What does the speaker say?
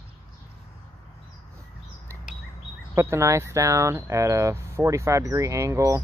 Put the knife down at a 45-degree angle.